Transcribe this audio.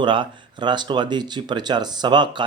राष्ट्रवादीची प्रचार सभा.